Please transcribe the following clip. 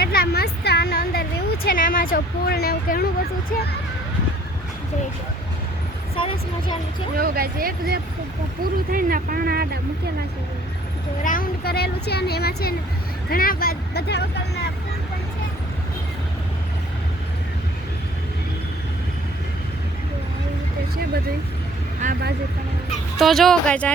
એટલા મસ્ત આનો અંદર વ્યૂ છે ને આમાં જો ફૂલ ને એવું ઘણું બધું છે. જોઈ લો, સરસ મજાનું છે. જો ગાઈસ, એક જે પૂરું થઈને પાણા આડા મૂકેલા છે. જો રાઉન્ડ કરેલું છે અને એમાં છે ને ઘણા બધા વગરના ફૂલ પણ છે. જો આવી રીતે છે બધું. આ બાજુ પણ. તો જો ગાઈસ.